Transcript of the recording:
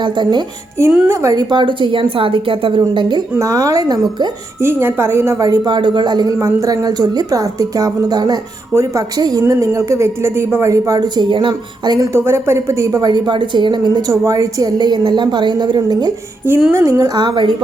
തന്നെ ഇന്ന് വഴിപാട് ചെയ്യാൻ സാധിക്കാത്തവരുണ്ടെങ്കിൽ നാളെ നമുക്ക് ഈ ഞാൻ പറയുന്ന വഴിപാടുകൾ അല്ലെങ്കിൽ മന്ത്രങ്ങൾ ചൊല്ലി പ്രാർത്ഥിക്കാവുന്നതാണ്. ഒരു പക്ഷേ ഇന്ന് നിങ്ങൾക്ക് വെറ്റില ദീപ വഴിപാട് ചെയ്യണം അല്ലെങ്കിൽ തുവരപ്പരിപ്പ് ദീപ വഴിപാട് ചെയ്യണം, ഇന്ന് ചൊവ്വാഴ്ചയല്ലേ എന്നെല്ലാം പറയുന്നവരുണ്ടെങ്കിൽ ഇന്ന് നിങ്ങൾ ആ വഴിപാട്